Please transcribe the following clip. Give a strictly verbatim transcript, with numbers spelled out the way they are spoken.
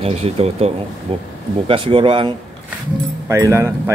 Yan si Toto. Bukas siguro ang paila,